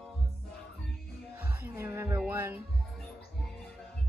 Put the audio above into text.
I only remember one.